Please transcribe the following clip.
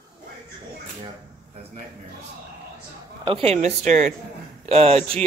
Yeah, has nightmares. Okay, Mr. G.